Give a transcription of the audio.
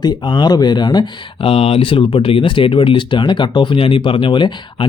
6 പേരാണ് ലിസ്റ്റിൽ ഉൾപ്പെട്ടിരിക്കുന്നത്. State wide ലിസ്റ്റാണ്. കട്ട് ഓഫ് ഞാൻ ഈ പറഞ്ഞ പോലെ.